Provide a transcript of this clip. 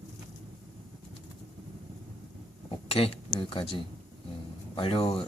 오케이, 여기까지 완료.